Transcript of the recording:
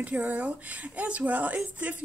Material, as well as if